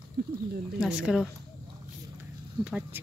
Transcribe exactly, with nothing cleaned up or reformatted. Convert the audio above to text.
बस करो। बच।